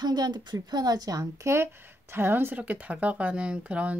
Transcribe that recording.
상대한테 불편하지 않게 자연스럽게 다가가는 그런.